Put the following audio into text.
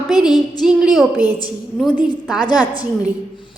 Peri চিংড়িও পেয়েছি, নদীর তাজা চিংড়ি।